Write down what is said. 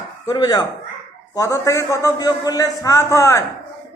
করবে যাও। কত থেকে কত বিয়োগ করলে 7 হয়?